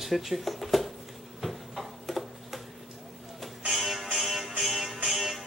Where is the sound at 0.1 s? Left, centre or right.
Centre.